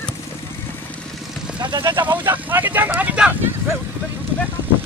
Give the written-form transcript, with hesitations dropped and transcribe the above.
जा जा जा, जा बाबू जा, आगे जा ना, आगे जा।